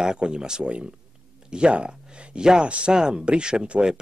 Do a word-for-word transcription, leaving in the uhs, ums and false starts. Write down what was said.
Zakonima svojim. Ja, ja sam brišem tvoje.